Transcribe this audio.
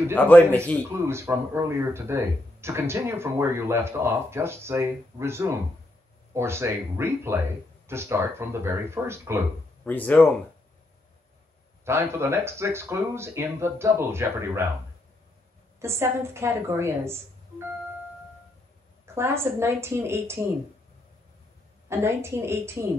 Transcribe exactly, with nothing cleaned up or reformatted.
I blame the heat. Clues from earlier today. To continue from where you left off, just say resume, or say replay to start from the very first clue. Resume. Time for the next six clues in the Double Jeopardy round. The seventh category is Class of nineteen eighteen. A nineteen eighteen.